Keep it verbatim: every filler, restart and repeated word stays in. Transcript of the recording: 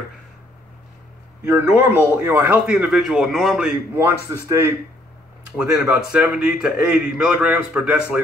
Your normal, you know, a healthy individual normally wants to stay within about seventy to eighty milligrams per deciliter.